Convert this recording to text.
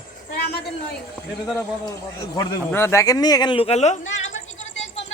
আমাদের নয়। আপনারা দেখেননি এখানে লুকালো? না, আমরা কি করে দেখবো?